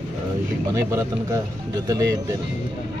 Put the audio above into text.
ಇಲ್ಲಿಗೆ ಮನೆಗೆ ಬರೋ ತನಕ ಜೊತೆಲೇ ಇದ್ದೆ ನಾನು.